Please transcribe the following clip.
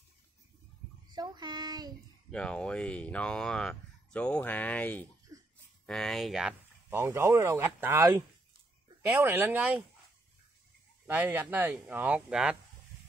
Số 2. Rồi, no. Số 2. 2 gạch. Còn chỗ nữa đâu gạch trời. Kéo này lên coi. Đây gạch đây, một gạch.